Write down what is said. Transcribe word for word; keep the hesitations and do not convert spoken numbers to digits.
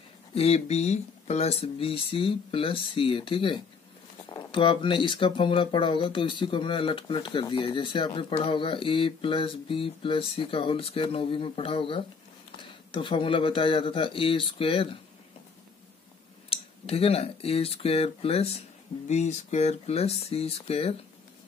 A B plus B C plus C A, ठीक है। तो आपने इसका फॉर्मूला पढ़ा होगा, तो इसी को हमने अलट पलट कर दिया है। जैसे आपने पढ़ा होगा A plus B plus C का होल स्क्वायर नौवीं में पढ़ा होगा, तो फॉर्मूला बताया जाता था ए स्क्वायर, ठीक है ना, A square plus B square plus C square।